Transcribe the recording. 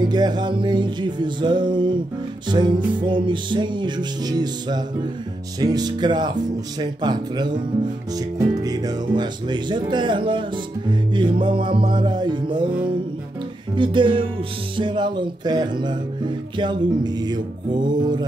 Guerra nem divisão, sem fome, sem injustiça, sem escravo, sem patrão, se cumprirão as leis eternas, irmão amará irmão, e Deus será a lanterna que alumia o coração.